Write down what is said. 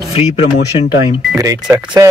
Free promotion time. Great success.